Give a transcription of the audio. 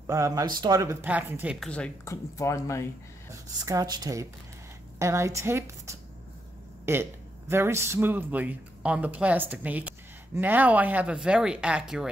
I started with packing tape because I couldn't find my Scotch tape, and I taped it very smoothly on the plastic. Now I have a very accurate.